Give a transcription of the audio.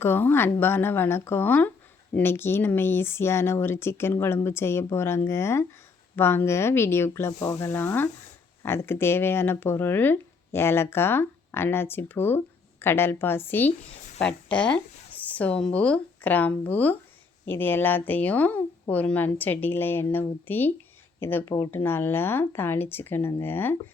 வணக்கம், அன்பான வணக்கம். இன்றைக்கி நம்ம ஈஸியான ஒரு சிக்கன் குழம்பு செய்ய போகிறோங்க. வாங்க வீடியோக்குள்ளே போகலாம். அதுக்கு தேவையான பொருள் ஏலக்காய், அன்னாச்சிப்பூ, கடல் பாசி, பட்டை, சோம்பு, கிராம்பு. இது எல்லாத்தையும் ஒரு மண் சட்டியில் எண்ணெய் ஊற்றி இதை போட்டு நல்லா தாளிச்சுக்கணுங்க.